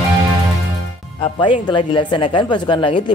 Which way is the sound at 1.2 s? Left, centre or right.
Centre.